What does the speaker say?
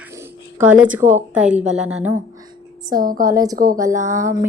ಕಾಲೇಜ್ಗೂ ಹೋಗ್ತಾ ಇಲ್ವಲ್ಲ ನಾನು. ಸೊ ಕಾಲೇಜ್ಗೂ ಹೋಗಲ್ಲ.